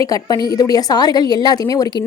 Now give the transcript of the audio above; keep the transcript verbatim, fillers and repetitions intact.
Cut பண்ணி இதோடைய சாறுகள் எல்லாத்தையுமே ஒரு கிண்ண.